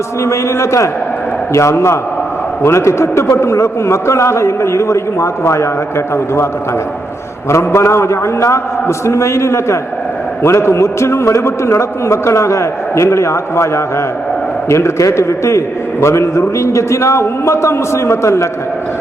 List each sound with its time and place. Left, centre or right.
0.3 s a man's voice: left
7.5 s a man's voice: left